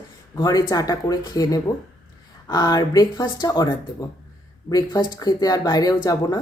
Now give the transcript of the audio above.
ঘরে চাটা করে খেয়ে নেব, আর ব্রেকফাস্টটা অর্ডার দেবো। ব্রেকফাস্ট খেতে আর বাইরেও যাব না।